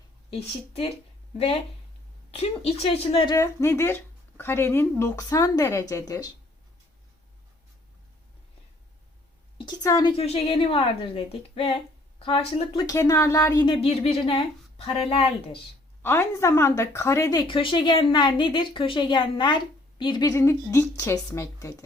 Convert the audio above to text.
Eşittir ve tüm iç açıları nedir? Karenin 90 derecedir. İki tane köşegeni vardır dedik ve karşılıklı kenarlar yine birbirine paraleldir. Aynı zamanda karede köşegenler nedir? Köşegenler birbirini dik kesmektedir.